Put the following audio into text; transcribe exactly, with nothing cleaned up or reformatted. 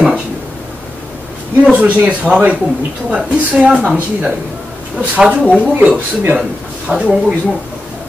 망신이고, 인오술생에 사화가 있고 무토가 있어야 망신이다 이거예요. 그럼 사주 원국이 없으면, 사주 원국이 있으면.